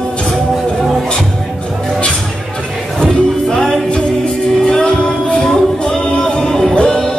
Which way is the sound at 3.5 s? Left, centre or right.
Centre.